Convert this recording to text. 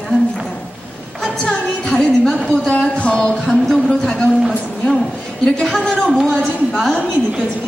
합니다. 합창이 다른 음악보다 더 감동으로 다가오는 것은요, 이렇게 하나로 모아진 마음이 느껴지기